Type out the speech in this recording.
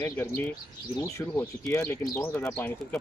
गर्मी ज़रूर शुरू हो चुकी है, लेकिन बहुत ज़्यादा पानी से इसका।